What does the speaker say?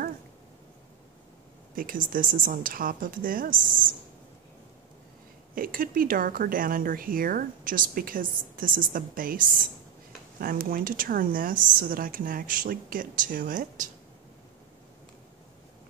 Because this is on top of this. It could be darker down under here just because this is the base. I'm going to turn this so that I can actually get to it.